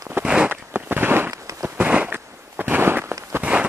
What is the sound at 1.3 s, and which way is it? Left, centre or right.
Firecracker, right.